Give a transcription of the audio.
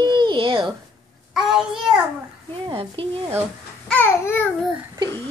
P-L. Yeah, P-L. P.